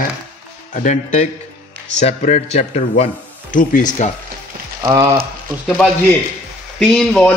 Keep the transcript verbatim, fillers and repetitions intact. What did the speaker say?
Identic separate chapter one two piece का। आ, उसके बाद ये तीन वॉल।